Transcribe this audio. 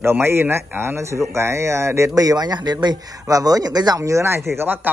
Đầu máy in đấy, đó, nó sử dụng cái DSP các bác nhá, DSP. Và với những cái dòng như thế này thì các bác.